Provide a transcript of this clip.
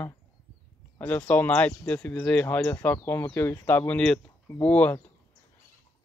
Olha só o naipe desse bezerro, olha só como que ele está bonito, gordo.